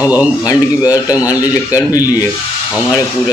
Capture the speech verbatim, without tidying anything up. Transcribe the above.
अब हम फंड की व्यवस्था मान लीजिए कर भी लिए, हमारे पूरे।